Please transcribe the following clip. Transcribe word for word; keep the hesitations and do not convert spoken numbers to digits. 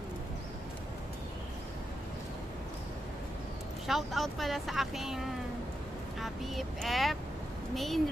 Shout out pala sa aking uh, B F F, Main.